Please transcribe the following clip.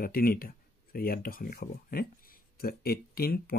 তিনিটা। ইয়াত দশমিক হ'ব, হয়নে? তো 18.